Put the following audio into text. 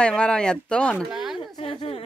Llamar a doña Tona.